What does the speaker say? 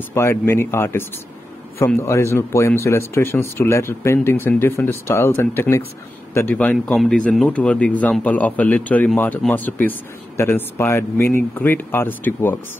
Inspired many artists. From the original poems, illustrations to later paintings in different styles and techniques, the Divine Comedy is a noteworthy example of a literary masterpiece that inspired many great artistic works.